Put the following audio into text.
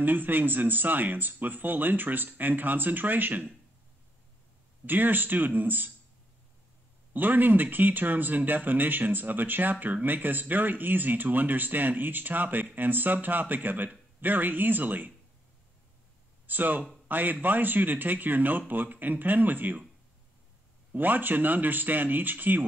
New things in science with full interest and concentration. Dear students, learning the key terms and definitions of a chapter make us very easy to understand each topic and subtopic of it very easily. So, I advise you to take your notebook and pen with you. Watch and understand each keyword.